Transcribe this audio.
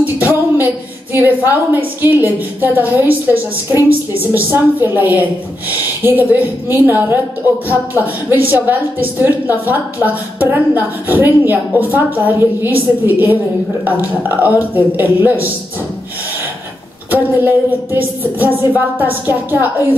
Út í tómið því við fáum ei skilið þetta hauslausa skrímsli sem er samfélagið. Ég gef upp mína rödd og kalla, vil sjá veldi sturna falla, brenna, hrynja og falla, er ég lýsi því yfir ykkur alla, orðið er laust. Hvernig leiðréttist þessi valdaskekkja? Auður?